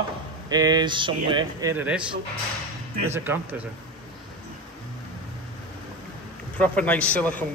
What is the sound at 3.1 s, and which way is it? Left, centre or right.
Speech, centre.